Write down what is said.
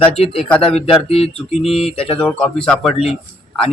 कदाचित एखादा विद्यार्थी चुकीने त्याच्याजवळ कॉपी सापडली आणि.